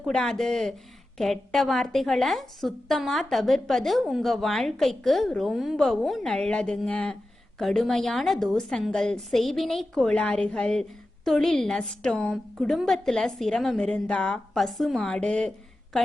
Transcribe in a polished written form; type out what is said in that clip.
கூடாது. கெட்ட வார்த்தைகளை சுத்தமா தவிர்ப்பது உங்க வாழ்க்கைக்கு ரொம்பவும் நல்லதுங்க. கடுமையான தோஷங்கள், செய்வினை கோளாறுகள், தொழில் நஷ்டம், குடும்பத்துல சிரமம் இருந்தா பசுமாடு.